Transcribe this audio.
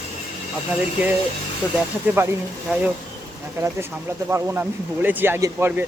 আপনাদেরকে তো দেখাতে পারিনি, যাই হোক একা রাতে সামলাতে পারবো না, আমি বলেছি আগের পর্বে।